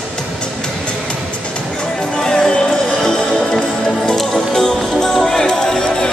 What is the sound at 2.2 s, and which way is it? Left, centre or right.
Music, centre.